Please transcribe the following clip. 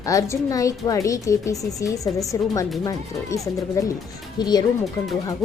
Arjun Naikwadi, KPCC ಸದಸ್ಯರು ಮನವಿ ಮಾಡಿದರು. ಈ ಸಂದರ್ಭದಲ್ಲಿ ಹಿರಿಯರು, ಮುಖಂಡರು ಹಾಗೂ